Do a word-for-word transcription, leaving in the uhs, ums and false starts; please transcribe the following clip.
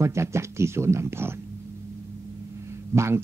ก็จะจัดที่สวนอัมพร บาง